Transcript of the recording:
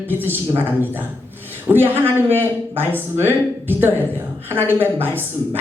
믿으시기 바랍니다. 우리 하나님의 말씀을 믿어야 돼요. 하나님의 말씀.